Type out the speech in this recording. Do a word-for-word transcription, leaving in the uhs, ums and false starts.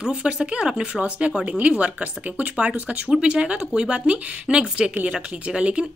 कर सकें और अपने फ्लॉज पे अकॉर्डिंगली वर्क कर सकें। कुछ पार्ट उसका छूट भी जाएगा तो कोई बात नहीं, नेक्स्ट डे के लिए रख लीजिएगा, लेकिन।